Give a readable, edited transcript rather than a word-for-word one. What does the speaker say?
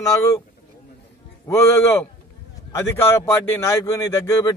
ఊళ్ళో అధికార పార్టీ నాయకుని దగ్గర.